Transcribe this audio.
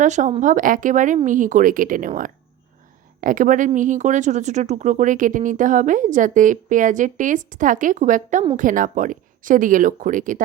সম্ভব একেবারে মিহি করে কেটে নেওয়ার। একেবারে মিহি করে ছোটো ছোটো টুকরো করে কেটে নিতে হবে, যাতে পেঁয়াজের টেস্ট থাকে, খুব একটা মুখে না পড়ে, সেদিকে লক্ষ্য রেখে।